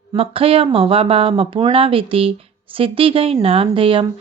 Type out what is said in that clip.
મખય મવાબા મપૂર્ણાવિતિ સિદ્ધિગઈ નામધેયમ.